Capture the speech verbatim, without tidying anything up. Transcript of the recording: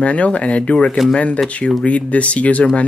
Manual, and I do recommend that you read this user manual.